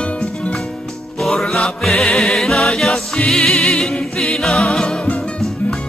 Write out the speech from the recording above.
Por la pena ya sin final.